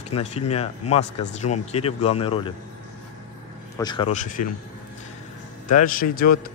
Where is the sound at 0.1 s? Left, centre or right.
Centre.